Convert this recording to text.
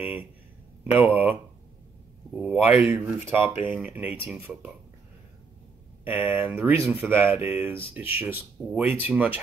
Noah, why are you rooftopping an 18-foot boat? And the reason for that is it's just way too much